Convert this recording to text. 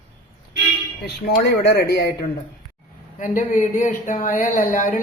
Fish മോളി ഇവിടെ ready ആയിട്ടുണ്ട്. എന്റെ വീഡിയോ ഇഷ്ടമായാൽ എല്ലാവരും.